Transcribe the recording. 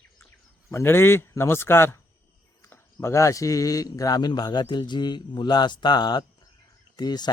मंडळी नमस्कार. बघा, अशी ग्रामीण भागातील जी मुलं असतात ती.